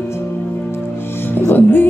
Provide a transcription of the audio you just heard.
Вони.